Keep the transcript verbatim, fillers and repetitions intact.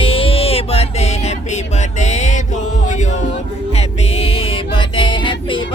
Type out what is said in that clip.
Birthday, happy birthday to you. Happy birthday, happy.